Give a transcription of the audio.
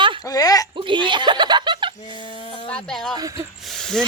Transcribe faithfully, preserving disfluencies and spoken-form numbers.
โอเค เมื่อกี้ ตาแตกแล้ว